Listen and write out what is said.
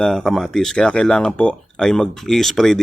kamatis. Kaya kailangan po ay mag-i-spray din.